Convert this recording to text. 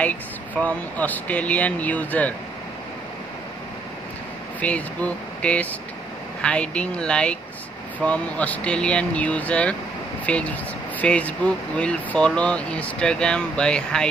Likes from Australian user. Facebook test hiding likes from Australian user. Facebook will follow Instagram by hiding.